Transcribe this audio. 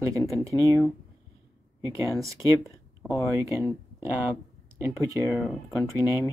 Click on continue. You can skip or you can input your country name.